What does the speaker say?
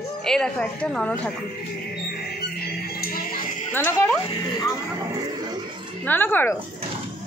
এই দেখো একটা নন ঠাকুর। নন করো, নন করো।